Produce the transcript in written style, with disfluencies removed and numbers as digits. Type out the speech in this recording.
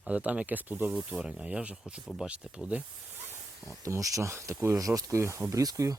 Але там якесь плодове утворення. Я вже хочу побачити плоди. От, тому що такою жорсткою обрізкою.